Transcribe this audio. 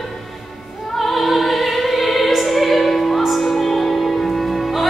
That is impossible.